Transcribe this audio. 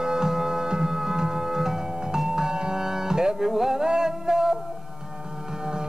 Everyone I know.